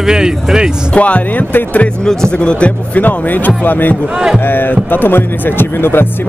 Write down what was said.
Vê aí, 3. 43 minutos do segundo tempo, finalmente o Flamengo tá tomando iniciativa, indo pra cima.